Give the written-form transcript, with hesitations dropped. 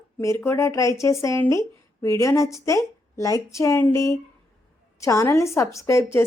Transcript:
మీరు కూడా ట్రై చేసేయండి. వీడియో నచ్చితే లైక్ చేయండి, ఛానల్ని సబ్స్క్రైబ్.